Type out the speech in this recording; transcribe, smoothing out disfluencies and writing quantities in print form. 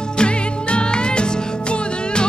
Three nights for the